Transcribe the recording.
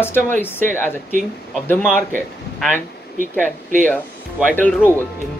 Customer is said as a king of the market and he can play a vital role in